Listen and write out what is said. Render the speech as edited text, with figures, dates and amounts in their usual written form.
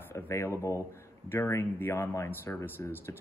Available during the online services to